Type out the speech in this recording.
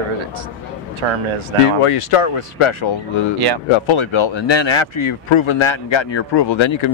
Its term is now. Well, you start with special, fully built, and then after you've proven that and gotten your approval, then you can